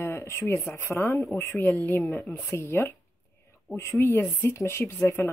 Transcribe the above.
شوية زعفران وشوية الليم مصير وشوية الزيت، ماشي بزاف، أنا.